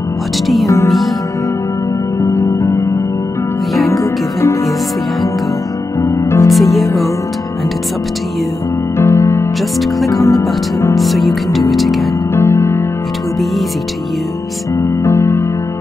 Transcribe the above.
What do you mean? The angle given is the angle. It's a year old and it's up to you. Just click on the button so you can do it again. It will be easy to use.